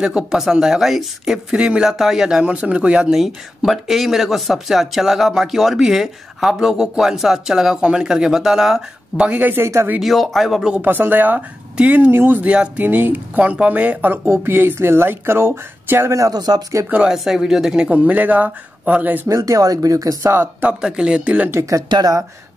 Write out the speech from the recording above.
को पसंद आया गाइस। ये फ्री मिला था या डायमंड से मेरे को याद नहीं, बट यही मेरे को सबसे अच्छा लगा। बाकी और भी है, आप लोगों को कौन सा अच्छा लगा कमेंट करके बताना। बाकी गाइस यही था video, I hope आप लोगों को पसंद आया। 3 न्यूज़ दिया, 3 ही कॉन्फर्म है और ओपी है, इसलिए लाइक करो, चैनल में ना तो सब्सक्राइब करो, ऐसा ही वीडियो देखने को मिलेगा। और गाइस मिलते हैं और एक वीडियो के साथ, तब तक के लिए till then take care, Tata.